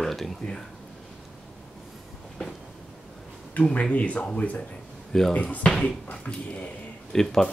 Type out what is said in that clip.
I think. Yeah. Too many is always like that. Yeah. It's 8 papier. 8.